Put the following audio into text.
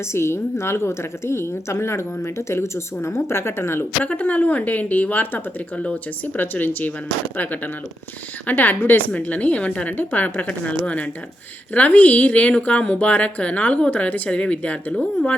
నాలుగవ తరగతి తమిళనాడు గవర్నమెంట్ తెలుగు చూస్తూ ఉన్నాము. ప్రకటనలు. ప్రకటనలు అంటే ఏంటి? వార్తాపత్రికల్లో వచ్చేసి ప్రచురించేవన్నమాట. ప్రకటనలు అంటే అడ్వర్టైజ్మెంట్లని ఏమంటారంటే ప్రకటనలు అని అంటారు. రవి, రేణుక, ముబారక్ నాలుగవ తరగతి చదివే విద్యార్థులు.